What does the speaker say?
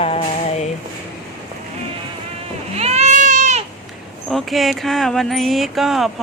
โอเคค่ะ วันนี้ก็พอ